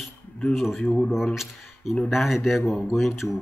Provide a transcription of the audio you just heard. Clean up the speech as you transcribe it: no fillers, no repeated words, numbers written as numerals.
Those of you who don't, you know, that headache of going to